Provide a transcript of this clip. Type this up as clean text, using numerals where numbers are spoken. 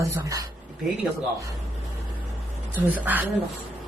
죄송합니다. 이 베이비 녀석아. 죄송합니다.